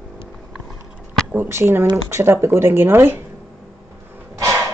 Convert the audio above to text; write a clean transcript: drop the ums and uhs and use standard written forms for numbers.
Siinä minun setup kuitenkin oli.